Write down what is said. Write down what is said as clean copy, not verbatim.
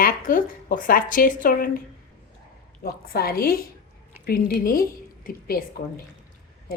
Snack ఒకసారి చేసి చూడండి. ఒకసారి పిండిని తిప్పేసుకోండి.